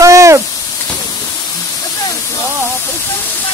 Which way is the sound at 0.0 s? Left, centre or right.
Right.